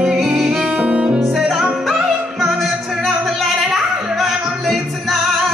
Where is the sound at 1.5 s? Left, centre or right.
Centre.